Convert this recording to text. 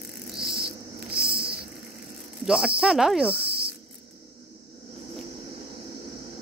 झर्छ होला हौ यो।